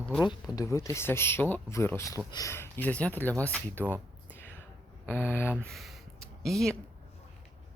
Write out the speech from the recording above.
Город подивитися, що виросло, і зазняти для вас відео. І